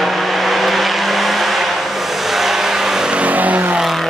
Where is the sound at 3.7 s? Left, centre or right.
Centre.